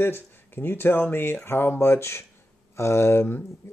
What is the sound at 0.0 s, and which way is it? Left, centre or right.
Speech, left.